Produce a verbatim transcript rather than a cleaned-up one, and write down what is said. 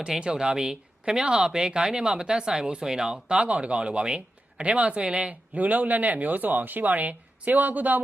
ထိန်းချုပ်ထားပြီးခင်ဗျားဟာဘယ်ဂိုင်းနဲ့မှမသက်ဆိုင်ဘူးဆိုရင်တော့သားကောင်တကောင်လိုပါပဲ။အထဲမှာဆိုရင်လည်းလူလုံးလက်နဲ့မျိုးစုံအောင်ရှိပါတယ်။စေဝါကုသ